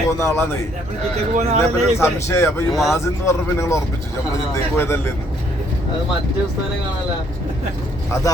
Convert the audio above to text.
പോകുന്ന ആളാണ്. പിന്നെ സംശയം. അപ്പൊ ഈ മാസിൻ എന്ന് പറഞ്ഞപ്പോ നിങ്ങൾ ഉറപ്പിച്ചു നമ്മള് ജിദ്ദക്ക് പോയതല്ലേ. അത് മറ്റേ ഉസ്താദിനെ കാണാല. അത്.